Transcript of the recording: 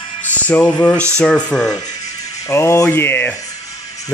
Silver Surfer. Oh yeah.